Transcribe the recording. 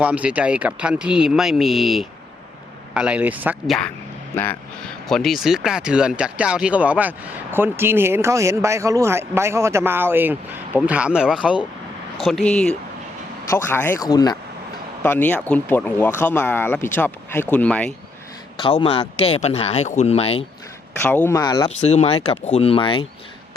ความเสียใจกับท่านที่ไม่มี อะไรเลยสักอย่างนะคนที่ซื้อกล้าเถื่อนจากเจ้าที่เขาบอกว่า คนจีนเห็นเขาเห็นใบเขารู้ใบเขาก็จะมาเอาเอง ผมถามหน่อยว่าเขา คนที่ เขาขายให้คุณน่ะ ตอนนี้คุณปวดหัวเข้ามารับผิดชอบให้คุณไหม เขามาแก้ปัญหาให้คุณไหม เขามารับซื้อไม้กับคุณไหม